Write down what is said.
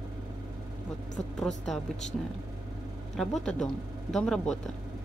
Вот просто обычная. Работа-дом, дом-работа.